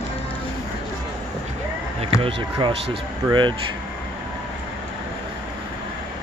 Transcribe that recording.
That goes across this bridge.